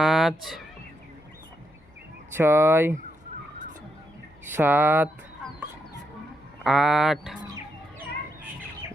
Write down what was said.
5, 6, 7, 8।